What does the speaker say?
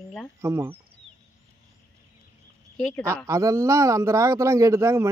ஆமாம். கேக்குதா? அதெல்லாம் அந்த ராகத்தெல்லாம் கேட்டு தாங்க.